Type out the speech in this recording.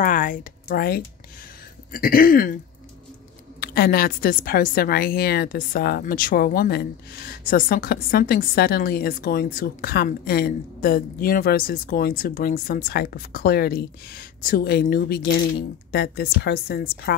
Pride, right? And that's this person right here, this mature woman. So something suddenly is going to come in. The universe is going to bring some type of clarity to a new beginning that this person's